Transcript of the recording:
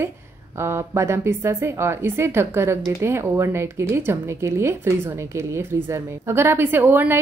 बादाम पिस्ता से, और इसे ढककर रख देते हैं ओवरनाइट के लिए, जमने के लिए, फ्रीज होने के लिए फ्रीज़र में। अगर आप इसे ओवरनाइट